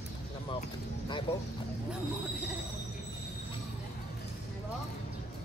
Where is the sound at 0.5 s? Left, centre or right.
Centre.